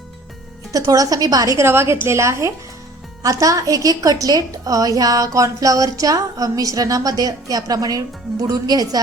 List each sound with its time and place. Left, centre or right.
0.7 s a woman's voice: right
1.5 s a woman's voice: right
3.2 s a woman's voice: right